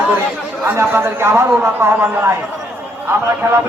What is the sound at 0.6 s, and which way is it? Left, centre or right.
A man's voice, right.